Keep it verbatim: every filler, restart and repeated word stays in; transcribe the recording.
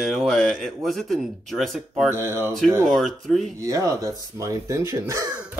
You know, uh, it was it in Jurassic Park two Uh, that- or three? Yeah, that's my intention.